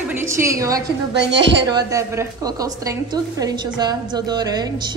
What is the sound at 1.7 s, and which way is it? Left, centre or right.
A woman's voice, centre.